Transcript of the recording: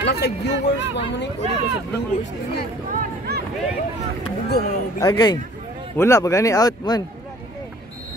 Naka viewers pa mo ni ko dito sa viewers ninyo. Bugo mo. Agay. Wala pa gani out man.